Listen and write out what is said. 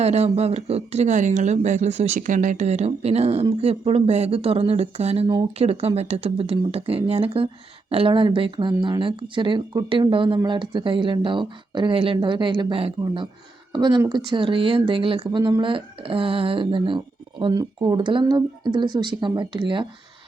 അവരാകുമ്പോൾ അവർക്ക് ഒത്തിരി കാര്യങ്ങൾ ബാഗിൽ സൂക്ഷിക്കേണ്ടതായിട്ട് വരും. പിന്നെ നമുക്ക് എപ്പോഴും ബാഗ് തുറന്നെടുക്കാനും നോക്കിയെടുക്കാൻ പറ്റാത്ത ബുദ്ധിമുട്ടൊക്കെ ഞാനൊക്കെ നല്ലോണം അനുഭവിക്കുന്ന ഒന്നാണ്. ചെറിയ കുട്ടിയുണ്ടാവും നമ്മളടുത്ത്, കയ്യിലുണ്ടാവും, ഒരു കയ്യിലുണ്ടാവും, ഒരു കയ്യിൽ ബാഗും ഉണ്ടാവും. അപ്പോൾ നമുക്ക് ചെറിയ എന്തെങ്കിലുമൊക്കെ ഇപ്പോൾ നമ്മൾ എന്താണ് ഒന്ന് കൂടുതലൊന്നും ഇതിൽ സൂക്ഷിക്കാൻ പറ്റില്ല.